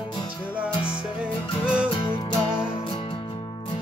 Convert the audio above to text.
Till I say goodbye.